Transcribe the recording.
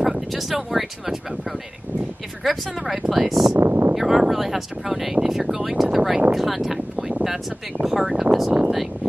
Just don't worry too much about pronating. If your grip's in the right place, your arm really has to pronate. If you're going to the right contact point, that's a big part of this whole thing.